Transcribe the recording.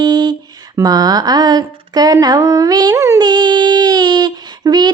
మా అక్క నవ్వింది.